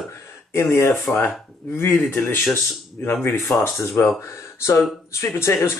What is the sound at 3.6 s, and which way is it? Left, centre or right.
Speech, left.